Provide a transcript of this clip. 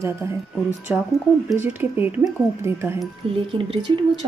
जाता है और उस चाकू को ब्रिजिट के पेट में घोंप देता है। लेकिन ब्रिजिट वो